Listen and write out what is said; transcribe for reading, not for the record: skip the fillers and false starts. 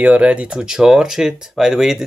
We are ready to charge it. By the way,